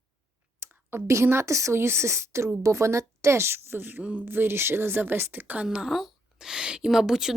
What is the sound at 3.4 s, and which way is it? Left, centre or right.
Speech, right.